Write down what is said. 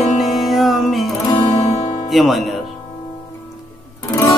আমি, A minor.